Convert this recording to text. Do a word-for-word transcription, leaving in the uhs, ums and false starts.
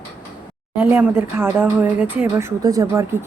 Finally আমাদের খাওয়া দাওয়া হয়ে গেছে, এবার শুতে যাবো। আর কি।